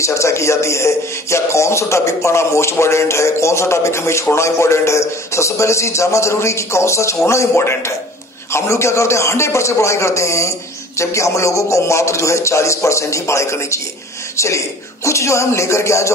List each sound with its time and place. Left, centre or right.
0.0 s a man's voice: left